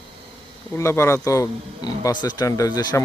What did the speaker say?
উল্লাপাড়া তো বাস স্ট্যান্ডে যে।